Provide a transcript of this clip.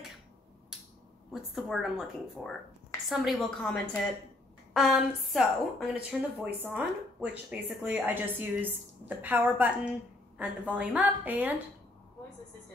What's the word I'm looking for? Somebody will comment it. So I'm gonna turn the voice on, which basically I just use the power button and the volume up and Voice assistant.